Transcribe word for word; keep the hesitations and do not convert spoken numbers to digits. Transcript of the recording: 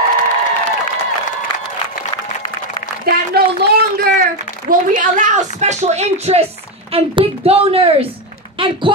That no longer will we allow special interests and big donors and.